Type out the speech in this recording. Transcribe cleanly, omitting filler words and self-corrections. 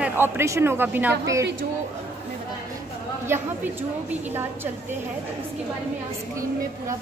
Operation होगा बिना पेट। जो मैं बता, यहाँ पे जो भी इलाज चलते हैं तो उसके बारे में यहाँ स्क्रीन में पूरा।